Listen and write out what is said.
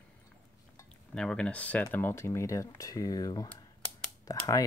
Now we're going to set the multimeter to the highest.